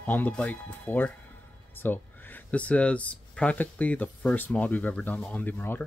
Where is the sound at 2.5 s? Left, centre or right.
Left.